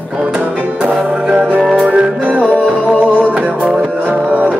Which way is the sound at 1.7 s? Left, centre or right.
Right.